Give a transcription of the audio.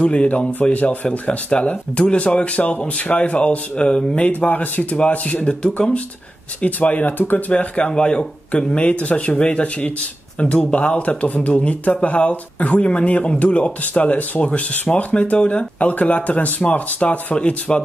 Doelen je dan voor jezelf wilt gaan stellen. Doelen zou ik zelf omschrijven als meetbare situaties in de toekomst. Dus iets waar je naartoe kunt werken en waar je ook kunt meten zodat je weet dat je een doel behaald hebt of een doel niet hebt behaald. Een goede manier om doelen op te stellen is volgens de SMART-methode. Elke letter in SMART staat voor iets.